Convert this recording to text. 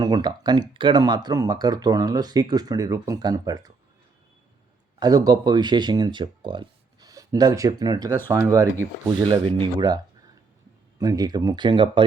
అనుకుంటాం. కానీ ఇక్కడ మాత్రం మకర తోరణంలో శ్రీకృష్ణుడి రూపం కనపడుతుంది. అదొక గొప్ప విశేషంగా చెప్పుకోవాలి. ఇందాక చెప్పినట్లుగా స్వామివారికి పూజలు అవన్నీ కూడా మనకి ఇక్కడ ముఖ్యంగా.